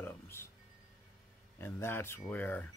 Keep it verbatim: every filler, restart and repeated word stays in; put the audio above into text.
And that's where